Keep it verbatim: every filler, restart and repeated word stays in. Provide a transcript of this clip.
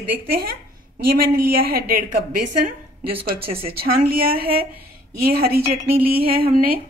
देखते हैं। ये मैंने लिया है डेढ़ कप बेसन, जिसको अच्छे से छान लिया है। ये हरी चटनी ली है हमने।